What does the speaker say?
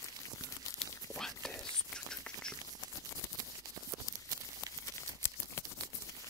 Guantes.